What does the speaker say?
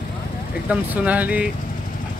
एकदम सुनहरी।